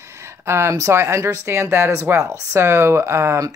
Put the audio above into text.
So I understand that as well. So